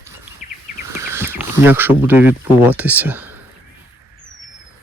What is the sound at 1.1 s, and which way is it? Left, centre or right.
Speech, centre.